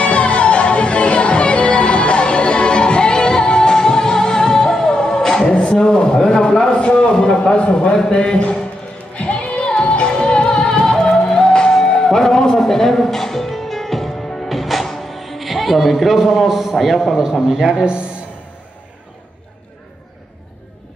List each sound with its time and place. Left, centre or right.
0.0 s music: left
5.5 s a sound: left
8.1 s a man's voice: left
9.1 s music: left; by 16.7 s centre
16.7 s a man's voice: centre